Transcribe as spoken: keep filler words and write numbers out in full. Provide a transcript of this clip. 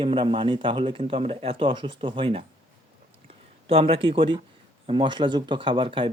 আমরা মানি তাহলে কিন্তু আমরা এত অসুস্থ হই না। তো আমরা কি করি, মশলাযুক্ত খাবার খাই।